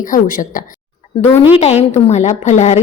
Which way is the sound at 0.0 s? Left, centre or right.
Left.